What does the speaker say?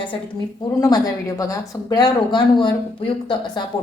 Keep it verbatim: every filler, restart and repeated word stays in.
त्यासाठी तुम्ही पूर्ण माझा व्हिडिओ बघा. सगळ्या रोगांवर उपयुक्त असा.